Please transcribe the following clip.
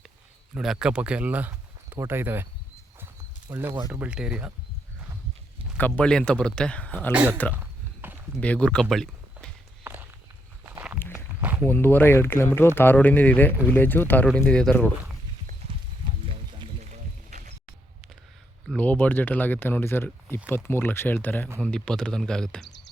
ನೋಡಿ, ಅಕ್ಕಪಕ್ಕ ಎಲ್ಲ ತೋಟ ಇದ್ದಾವೆ. ಒಳ್ಳೆ water belt area. Kabballi ಅಂತ ಬರುತ್ತೆ ಅಲ್ಲಿಗೆ ಹತ್ರ, ಬೇಗೂರು ಕಬ್ಬಳ್ಳಿ. 1.5-2 ಕಿಲೋಮೀಟ್ರು ತಾರ್ ರೋಡಿಂದ ಇದೆ ವಿಲೇಜು. ತಾರ್ ರೋಡಿಂದ ಇದೇ ಥರ ರೋಡು. ಲೋ ಬಡ್ಜೆಟಲ್ಲಿ ಆಗುತ್ತೆ ನೋಡಿ ಸರ್. 23 ಲಕ್ಷ ಹೇಳ್ತಾರೆ, ಒಂದು 20ರ ತನಕ ಆಗುತ್ತೆ.